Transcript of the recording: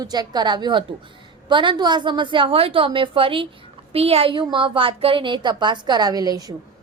Check કરાવ્યું હતું, પરંતુ આ સમસ્યા હોય તો અમે ફરી પીઆઈયુમાં વાત કરીને તપાસ કરાવી લઈશું.